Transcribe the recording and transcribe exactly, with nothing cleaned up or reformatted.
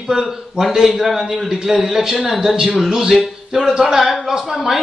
People, one day Indira Gandhi will declare election and then she will lose it. They would have thought I have lost my mind.